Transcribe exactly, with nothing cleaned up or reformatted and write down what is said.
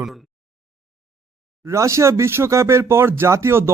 Russia বিশ্বকাপের পর জাতীয়।